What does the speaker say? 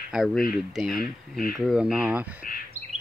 I rooted them and grew them off.